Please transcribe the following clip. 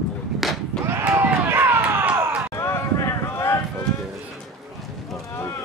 Focus.